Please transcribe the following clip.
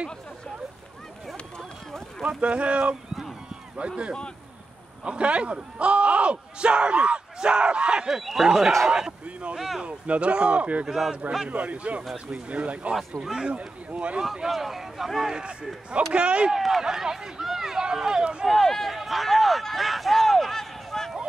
What the hell? Right there. Okay. Oh! Sherman! Sherman! Pretty much. You know, the little No, they'll come up here because I was bragging about this shit last week. They were like, oh, for real? Boy, I didn't. Okay.